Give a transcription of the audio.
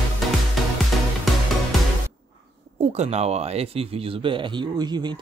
O canal AF Vídeos BR hoje vem